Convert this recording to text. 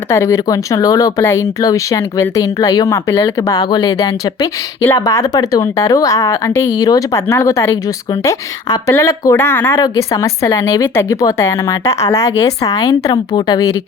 వీరు కొంచెం లోపల ఇంట్లో విషయానికి వెళ్తే ఇంట్లో అయ్యో మా పిల్లలకి బాగోలేదే అని చెప్పి ఇలా బాధపడుతూ ఉంటారు. అంటే ఈరోజు 14వ తారీఖు చూసుకుంటే ఆ పిల్లలకు కూడా అనారోగ్య సమస్యలు అనేవి తగ్గిపోతాయి అన్నమాట. అలాగే సాయంత్రం పూట వీరికి.